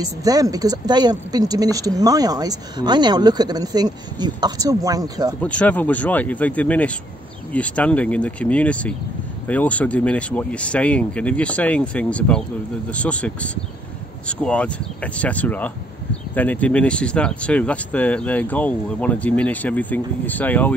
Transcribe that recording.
Them, because they have been diminished in my eyes. I now look at them and think, you utter wanker. But Trevor was right. If they diminish your standing in the community, they also diminish what you're saying. And if you're saying things about the Sussex squad, etc., then it diminishes that too. That's their goal. They want to diminish everything that you say. Oh,